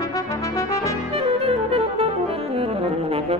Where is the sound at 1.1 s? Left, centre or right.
Right.